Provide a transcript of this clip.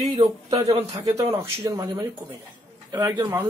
এই রোগটা যখন থাকে তখন অক্সিজেন মাঝে মাঝে কমে যায়। এবার একজন মানুষ।